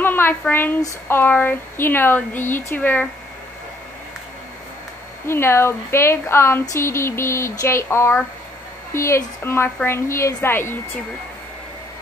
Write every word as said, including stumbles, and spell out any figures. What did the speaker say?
Some of my friends are, you know, the YouTuber, you know, Big um, T D B J R. He is my friend. He is that YouTuber.